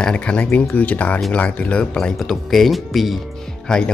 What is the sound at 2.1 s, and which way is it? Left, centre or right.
Speech, centre.